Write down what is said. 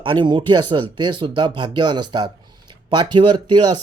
आणि मोठी असेल ते सुद्धा भाग्यवान असतात. पाठीवर तीळ.